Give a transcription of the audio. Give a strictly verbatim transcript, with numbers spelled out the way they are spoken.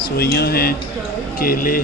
सेवइयाँ हैं, केले।